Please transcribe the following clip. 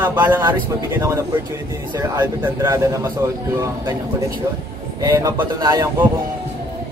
Balang araw mabigyan ako ng opportunity ni Sir Albert Andrada na masuot ko ang kanyang koleksyon. And mapatunayan ko kung